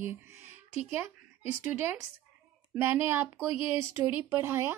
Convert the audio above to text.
ठीक है स्टूडेंट्स, मैंने आपको ये स्टोरी पढ़ाया।